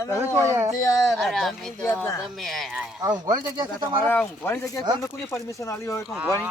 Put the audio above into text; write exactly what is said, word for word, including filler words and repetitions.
તમે શું આયા? અરે અમે તો ગમે આયા. આ ઊંઘવાની જગ્યા છે તમારે? તમારે આ ઊંઘવાની જગ્યાએ તમને કોની પરમિશન આલી હોય કે ઊંઘવાની?